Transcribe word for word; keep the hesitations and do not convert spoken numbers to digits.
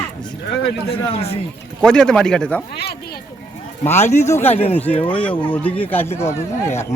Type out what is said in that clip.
কদিন হাতে মাটি কাটে তাও? মাটি তো কাটে নিছে, ওই ওদিকে কাটলে কত এক।